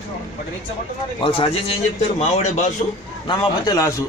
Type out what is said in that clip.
వాళ్ళు సహజంగా ఏం చెప్తారు? మావాడే బాసు, నమ్మకపోతే లాసు.